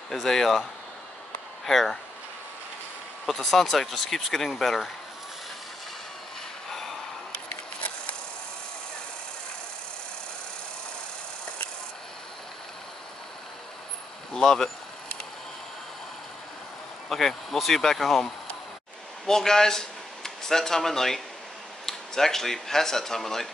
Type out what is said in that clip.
Is a hair. But the sunset just keeps getting better. Love it. Okay, we'll see you back at home. Well guys, it's that time of night. It's actually past that time of night.